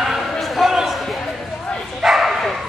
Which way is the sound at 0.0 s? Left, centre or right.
Centre.